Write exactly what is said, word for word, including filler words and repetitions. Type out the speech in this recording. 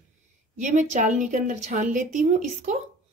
ये मैं चालनी के अंदर छान लेती हूँ इसको।